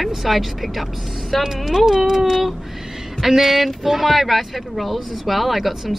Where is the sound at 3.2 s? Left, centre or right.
Centre.